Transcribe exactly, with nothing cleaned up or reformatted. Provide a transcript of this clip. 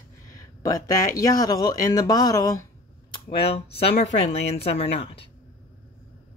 But that Yaotl in the bottle, well, some are friendly and some are not.